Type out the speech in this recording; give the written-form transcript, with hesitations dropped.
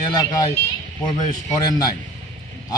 এলাকায় প্রবেশ করেন নাই।